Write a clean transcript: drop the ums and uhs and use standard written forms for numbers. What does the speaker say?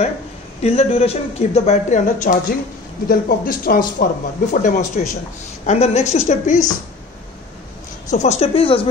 Till the duration, keep the battery under charging with the help of this transformer before demonstration. And the next step is, so first step is, as we